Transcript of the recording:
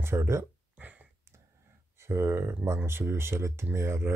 Fördel. För Magnus och Djuse är lite mer.